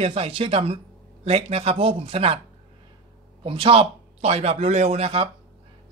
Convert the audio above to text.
ใส่เชือกดำเล็กนะครับ เพราะว่าผมถนัด ผมชอบต่อยแบบเร็วๆนะครับ